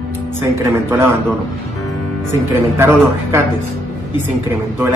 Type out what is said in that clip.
Se incrementó el abandono, se incrementaron los rescates y se incrementó el